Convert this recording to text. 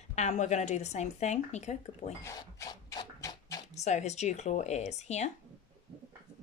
And we're going to do the same thing. Nico, good boy. So his dewclaw is here.